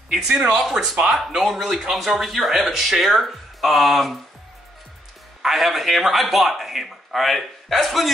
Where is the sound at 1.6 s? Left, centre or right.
Centre.